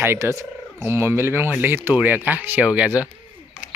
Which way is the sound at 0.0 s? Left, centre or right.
Right.